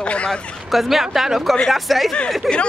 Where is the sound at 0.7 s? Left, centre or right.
Centre.